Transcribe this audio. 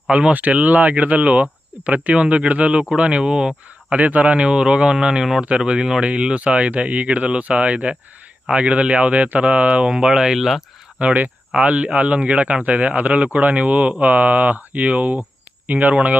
Almost ಎಲ್ಲ ಗಿಡದಲ್ಲೂ, ಪ್ರತಿಯೊಂದು ಗಿಡದಲ್ಲೂ ಕೂಡ ನೀವು ಅದೇ ಥರ ನೀವು ರೋಗವನ್ನು ನೀವು ನೋಡ್ತಾ ಇರ್ಬೋದು. ಇಲ್ಲಿ ನೋಡಿ, ಇಲ್ಲೂ ಸಹ ಇದೆ, ಈ ಗಿಡದಲ್ಲೂ ಸಹ ಇದೆ. ಆ ಗಿಡದಲ್ಲಿ ಯಾವುದೇ ಥರ ಒಂಬಾಳ ಇಲ್ಲ ನೋಡಿ. ಅಲ್ಲೊಂದು ಗಿಡ ಕಾಣ್ತಾ ಇದೆ, ಅದರಲ್ಲೂ ಕೂಡ ನೀವು ಈ ಹಿಂಗಾರು ಒಣಗ.